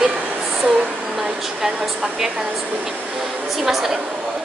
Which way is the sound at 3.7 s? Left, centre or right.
Centre.